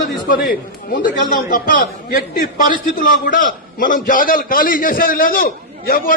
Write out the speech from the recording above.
తీసుకొని ముందుకెళ్దాం తప్ప ఎట్టి పరిస్థితుల్లో కూడా మనం జాగాలు ఖాళీ చేసేది లేదు. ఎవరు.